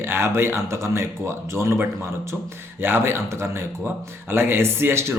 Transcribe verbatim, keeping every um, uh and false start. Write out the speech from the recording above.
యాభై అంతకన్నా ఎక్కువ, జోన్లు బట్టి మారొచ్చు, యాభై అంతకన్నా ఎక్కువ. అలాగే ఎస్సీ ఎస్టీ.